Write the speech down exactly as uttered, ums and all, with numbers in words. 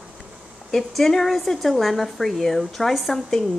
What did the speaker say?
If dinner is a dilemma for you, try something